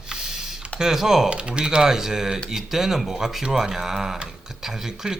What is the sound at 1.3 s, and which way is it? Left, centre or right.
Speech, right.